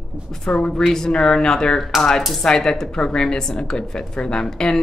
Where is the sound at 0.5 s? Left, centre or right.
Left.